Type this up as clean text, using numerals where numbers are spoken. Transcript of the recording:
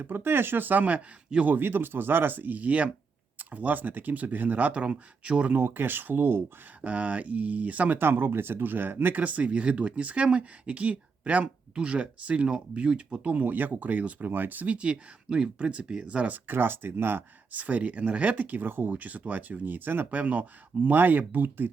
Про те, що саме його відомство зараз і є власне таким собі генератором чорного cash flow. І саме там робляться дуже некрасиві гидотні схеми, які прям дуже сильно б'ють по тому, як Україну сприймають в світі. Ну і в принципі зараз красти на сфері енергетики, враховуючи ситуацію в ній, це, напевно, має бути.